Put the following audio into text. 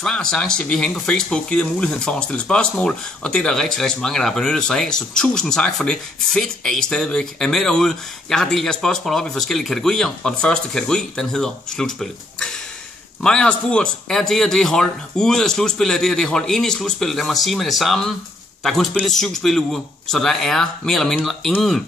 Svarchance. Vi har inde på Facebook givet jer muligheden for at stille spørgsmål, og det er der rigtig, rigtig mange, der har benyttet sig af, så tusind tak for det. Fedt, at I stadigvæk er med derude. Jeg har delt jeres spørgsmål op i forskellige kategorier, og den første kategori, den hedder slutspillet. Mange har spurgt, er det og det hold ude af slutspillet, er det og det hold inde i slutspillet? Lad mig sige med det samme. Der er kun spillet 7 spilleuger, så der er mere eller mindre ingen